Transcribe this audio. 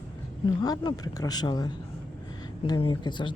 Ну, гарно прикрашали домівки. Це ж.